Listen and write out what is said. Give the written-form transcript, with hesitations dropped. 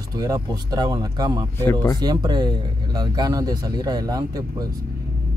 Estuviera postrado en la cama, pero pues. Siempre las ganas de salir adelante, pues.